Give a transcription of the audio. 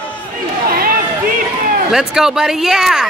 Let's go, buddy. Yeah.